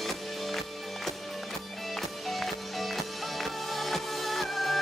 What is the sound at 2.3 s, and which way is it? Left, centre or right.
Music, centre.